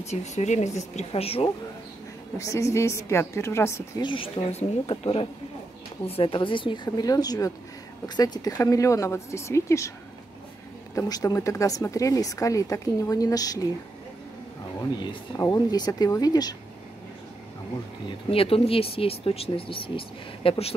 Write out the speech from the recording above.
Все время здесь прихожу, и все здесь спят. Первый раз вот вижу, что змею, которая ползает. А вот здесь у них хамелеон живет. А, кстати, ты хамелеона вот здесь видишь? Потому что мы тогда смотрели, искали и так и его не нашли. А он есть. А он есть. А ты его видишь? А может и нет. Нет, он есть, есть, точно здесь есть. Я в прошлый